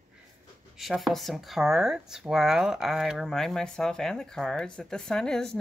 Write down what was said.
Shuffle some cards while I remind myself and the cards that the sun is